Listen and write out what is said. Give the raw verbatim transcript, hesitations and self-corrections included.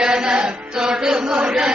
தொடுமுழ.